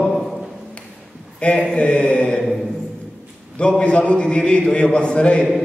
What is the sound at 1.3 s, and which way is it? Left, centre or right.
A man's voice, left.